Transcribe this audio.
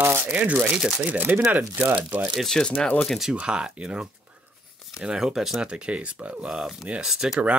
Andrew, I hate to say that. Maybe not a dud, but it's just not looking too hot, you know? And I hope that's not the case. But, yeah, stick around.